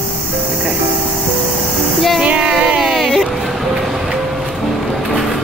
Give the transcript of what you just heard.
Okay. Yay!